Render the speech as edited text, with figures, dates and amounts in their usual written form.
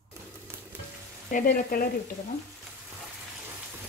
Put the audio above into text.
இடையில கிளறி விட்டுக்கணும்.